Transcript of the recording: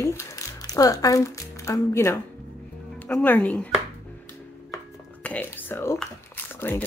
But I'm you know, I'm learning. Okay, so let's go ahead and get